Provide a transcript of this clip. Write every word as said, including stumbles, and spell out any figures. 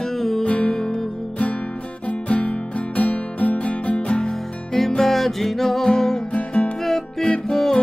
Imagine all the people.